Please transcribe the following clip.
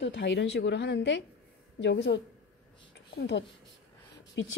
다 이런 식으로 하는데 여기서 조금 더.